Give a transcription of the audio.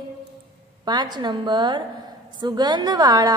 5 number, સુગંધવાળા.